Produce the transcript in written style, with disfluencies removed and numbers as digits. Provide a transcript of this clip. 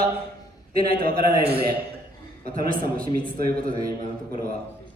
出ないとわからないので、まあ、楽しさも秘密ということでね、今のところは。